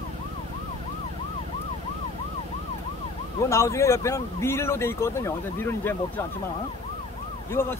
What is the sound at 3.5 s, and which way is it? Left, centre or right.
Speech, centre.